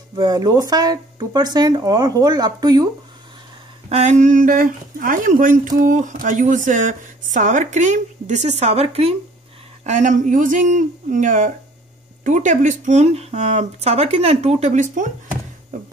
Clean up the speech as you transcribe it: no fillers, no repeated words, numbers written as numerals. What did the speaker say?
Low fat, 2% or whole, up to you. And I am going to use sour cream. This is sour cream, and I'm using 2 tablespoon sour cream and 2 tablespoon.